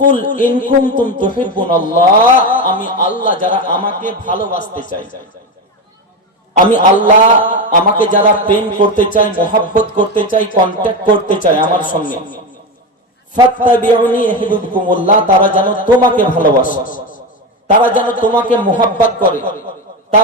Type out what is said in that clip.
কুল in কুনতুম তুহিব্বুনাল্লাহ, আমি আল্লাহ যারা আমাকে ভালোবাসতে চায়, আমি আল্লাহ আমাকে যারা প্রেম করতে চায়, মোহাব্বত করতে চায়, কন্ট্যাক্ট করতে চায় আমার সঙ্গে, ফাত্তাবিউনি ইউহিব্বুকুমুল্লাহ, তারা যেন তোমাকে ভালোবাসে, তারা যেন তোমাকে মোহাব্বত করে।